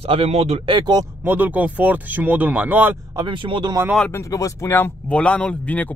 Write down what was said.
Avem modul Eco, modul Confort și modul manual. Avem și modul manual pentru că vă spuneam, volanul vine cu